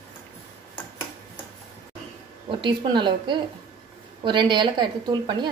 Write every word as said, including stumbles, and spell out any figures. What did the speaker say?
ஒரு டீஸ்பூன் அளவுக்கு ஒரு ரெண்டு ஏலக்காய் எடுத்து தூள் பண்ணி.